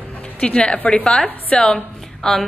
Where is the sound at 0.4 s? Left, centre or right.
Left.